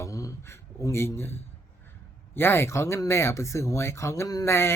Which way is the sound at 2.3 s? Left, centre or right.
Left.